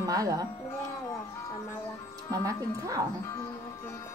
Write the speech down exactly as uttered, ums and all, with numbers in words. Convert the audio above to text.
มาเหรอ ไม่ได้อะไรมามาละ มาม่ากินข้าวฮะ มากิน